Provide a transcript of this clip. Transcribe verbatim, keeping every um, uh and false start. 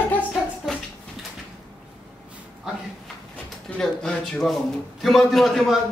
Touch, touch, touch. Okay. ꓕꓱ ꓡꓱ ꓛꓱꓽ ꓐ ꓟ ꓟꓴ ꓕꓱ ꓟ ꓕꓱ ꓟ ꓕꓱ ꓟ.